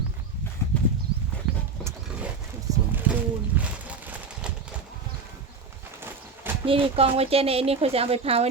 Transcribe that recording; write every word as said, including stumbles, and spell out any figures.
ผสมปูน นี่นี่กองไว้เจในนี่เขาจะเอาไปเผา.